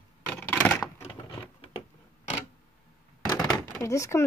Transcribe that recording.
Here, this comes